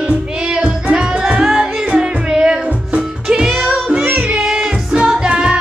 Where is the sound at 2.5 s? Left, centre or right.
Right.